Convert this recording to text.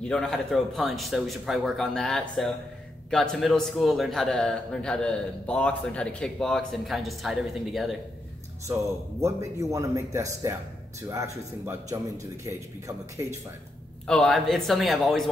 You don't know how to throw a punch, so we should probably work on that. So got to middle school, learned how to box, learned how to kickbox, and kind of just tied everything together. So what made you want to make that step to actually think about jumping into the cage, become a cage fighter? Oh, it's something I've always